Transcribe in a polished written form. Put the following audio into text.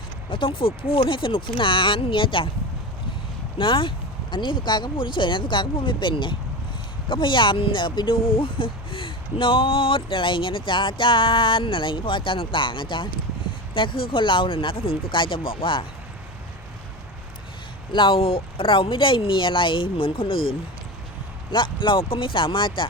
เราต้องฝึกพูดให้สนุกสนานเงี้ยจ้ะ นะ อันนี้สุกายก็พูดเฉยๆนะสุกายก็พูดไม่เป็นไง ก็พยายามไปดู โน้ตอะไรเงี้ยนะจ๊ะอาจารย์อะไรเงี้ยเพราะอาจารย์ต่างๆอาจารย์ แต่คือคนเราเนี่ยนะก็ถึงสุกายจะบอกว่า เราไม่ได้มีอะไรเหมือนคนอื่น และเราก็ไม่สามารถจะ